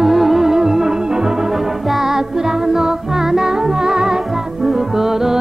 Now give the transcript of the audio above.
桜の花が咲く頃。